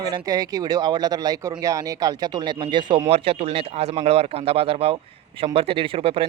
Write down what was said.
विनंती आहे की व्हिडिओ आवडला तर लाईक करून घ्या आणि कालच्या तुलनेत म्हणजे सोमवारच्या तुलनेत आज मंगळवार कांदा बाजारभाव 100 ते 150 रुपयेपर्यंत.